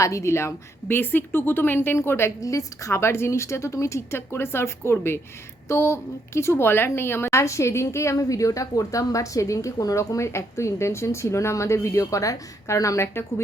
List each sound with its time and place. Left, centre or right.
0.0 s a woman's voice: left
2.4 s a woman's voice: left